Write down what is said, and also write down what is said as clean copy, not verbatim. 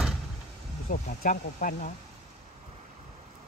Musuh bajang kopen no.